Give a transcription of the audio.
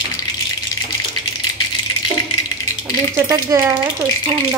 अब ये चटक गया है तो इसमें हम